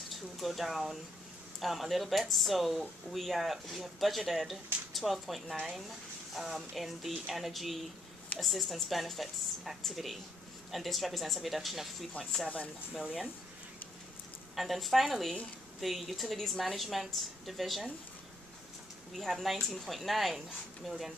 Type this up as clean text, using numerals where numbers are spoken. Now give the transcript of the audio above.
To go down a little bit, so we have budgeted 12.9 in the energy assistance benefits activity, and this represents a reduction of 3.7 million. And then finally, the utilities management division, we have $19.9 million.